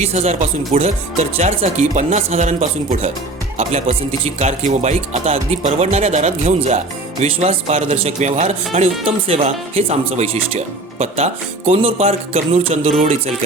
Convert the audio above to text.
20,000 पासून पुढं, तर चार चाकी 50,000पासून पुढं. आपल्या पसंतीची कार किंवा बाईक आता अगदी परवडणाऱ्या दरात घेऊन जा. विश्वास, पारदर्शक व्यवहार आणि उत्तम सेवा हेच आमचं वैशिष्ट्य. पत्ता: कोन्नूर पार्क, कबनूर चंदूर रोड, इचलकरंजी.